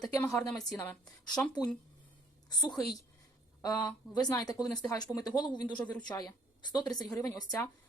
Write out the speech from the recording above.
Такими гарними цінами. Шампунь сухий. Ви знаєте, коли не встигаєш помити голову, він дуже виручає. 130 гривень ось ця.